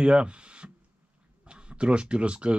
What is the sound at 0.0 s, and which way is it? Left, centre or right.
Speech, right.